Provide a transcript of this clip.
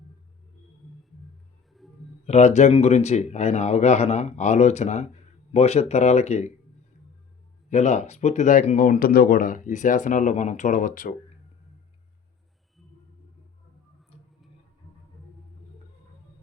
రాజ్యాంగం గురించి ఆయన అవగాహన, ఆలోచన భవిష్యత్ తరాలకి ఎలా స్ఫూర్తిదాయకంగా ఉంటుందో కూడా ఈ శాసనాల్లో మనం చూడవచ్చు.